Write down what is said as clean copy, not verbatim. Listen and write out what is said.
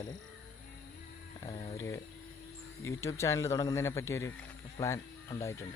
ഒരു YouTube channel തുടങ്ങുന്നതിനെ പറ്റിയൊരു plan ഉണ്ടായിട്ടുണ്ട്.